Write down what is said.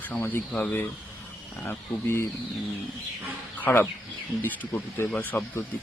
সামাজিকভাবে খুবই খারাপ দৃষ্টিকটুতে বা শব্দ দিক।